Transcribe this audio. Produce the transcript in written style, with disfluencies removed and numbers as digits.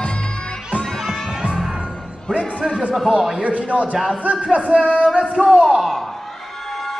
フレックス広島校雪のジャズクラス、 Let's go。